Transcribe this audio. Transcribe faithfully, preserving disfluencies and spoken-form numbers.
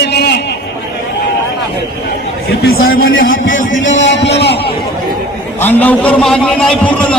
करा. सीपी साहेबांनी हा पेस दिलेला आहे आपल्याला आणि लवकर मागणी नाही पूर्ण झाली.